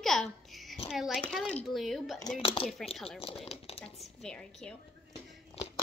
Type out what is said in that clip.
Go. And I like how they're blue, but they're different color blue. That's very cute.